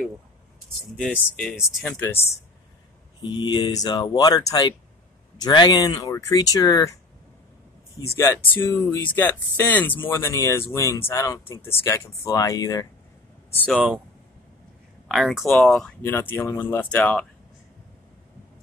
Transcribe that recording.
And this is Tempest. He is a water type dragon or creature. He's got fins more than he has wings. I don't think this guy can fly either. So, Ironclaw, you're not the only one left out.